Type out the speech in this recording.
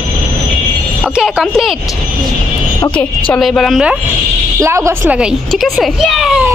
ওকে, complete. ওকে, চলো এবার আমরা লাউ গাছ লাগাই, ঠিক আছে?